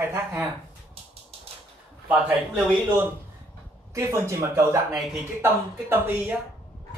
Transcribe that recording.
Khai thác ha. Và thầy cũng lưu ý luôn, cái phương trình mặt cầu dạng này thì cái tâm y á.